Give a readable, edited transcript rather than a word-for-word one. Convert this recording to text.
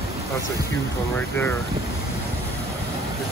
That's a huge one right there.